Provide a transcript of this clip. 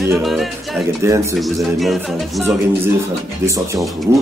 À Gap Dance, vous allez même vous organiser des sorties entre vous.